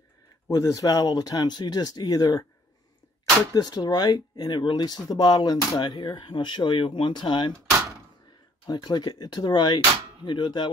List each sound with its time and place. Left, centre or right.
0.5 s speech: left
3.5 s speech: left
8.6 s speech: left